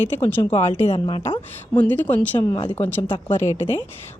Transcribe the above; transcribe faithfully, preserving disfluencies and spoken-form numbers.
అయితే కొంచెం క్వాలిటీది అనమాట. ముందుది కొంచెం అది కొంచెం తక్కువ రేటుదే.